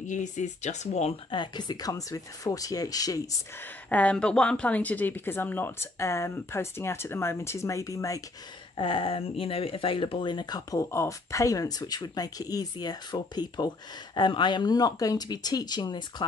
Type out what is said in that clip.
Uses just one because it comes with 48 sheets. But what I'm planning to do, because I'm not posting out at the moment, is maybe make you know, available in a couple of payments, which would make it easier for people. I am not going to be teaching this class.